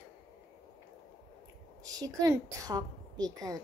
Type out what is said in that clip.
She couldn't talk because